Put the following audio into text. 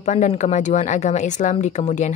Dan kemajuan agama Islam di kemudian.